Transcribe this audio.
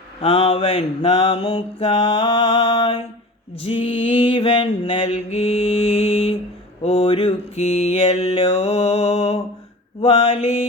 അവൻ നമുക്കായി ജീവൻ നൽകി ഒരുക്കിയല്ലോ വലിയ.